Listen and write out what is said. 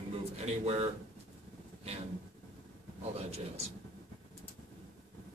Move anywhere and all that jazz.